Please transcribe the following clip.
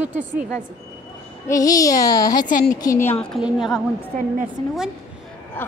Je te suis, vas-y. Ihi, ha-t-an nekkini aql-i nniɣ-awen-d tanemmirt-nwen.